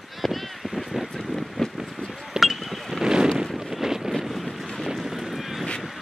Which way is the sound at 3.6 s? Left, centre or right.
Centre.